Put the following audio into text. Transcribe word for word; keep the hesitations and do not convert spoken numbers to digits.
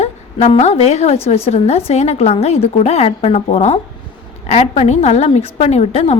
நம்ம வேக வச்சு வச்சுருந்த சேனக்கிழங்கை இது கூட ஆட் பண்ண போகிறோம். ஆட் பண்ணி நல்லா மிக்ஸ் பண்ணி விட்டு நம்ம.